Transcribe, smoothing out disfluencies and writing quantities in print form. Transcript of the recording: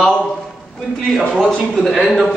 Now, quickly approaching to the end of